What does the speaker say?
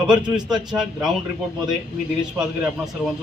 खबर 24 तासच्या ग्राउंड रिपोर्टमध्ये मी दिनेश पाचघरे आपणा सर्वांचं.